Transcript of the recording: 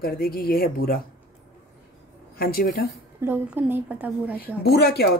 कर देगी, ये है बूरा। हाँ जी बेटा, लोगों को नहीं पता बूरा क्या होता है। बूरा क्या होता।